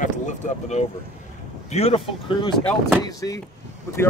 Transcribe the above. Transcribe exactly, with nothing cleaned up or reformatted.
Have to lift up and over. Beautiful Cruze L T Z with the